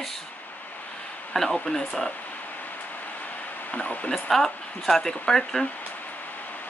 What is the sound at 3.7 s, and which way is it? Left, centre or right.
Speech, left.